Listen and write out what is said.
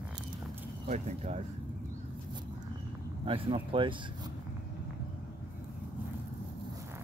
What do you think, guys? Nice enough place?